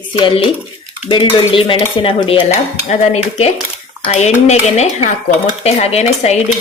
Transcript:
ಮಿಕ್ಸಿಯಲ್ಲಿ ಬೆಳ್ಳುಳ್ಳಿ, ಮೆಣಸಿನ ಹುಡಿ ಎಲ್ಲ ಅದನ್ನು ಇದಕ್ಕೆ ಆ ಎಣ್ಣೆಗೆನೆ ಹಾಕುವ. ಮೊಟ್ಟೆ ಹಾಗೇನೆ ಸೈಡಿಗೆ.